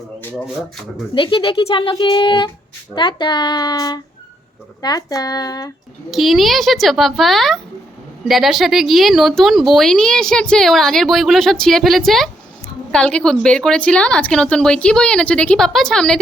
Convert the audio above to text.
দেখি দেখি ছান্নকে, tata tata. কি নিয়ে এসেছো পাপা? দাদার সাথে গিয়ে নতুন বই নিয়ে এসেছে। ওর আগের বইগুলো সব ছিঁড়ে ফেলেছে, কালকে খুব বের করেছিলাম, আজকে নতুন বই। কি বই এনেছো দেখি পাপা সামনে।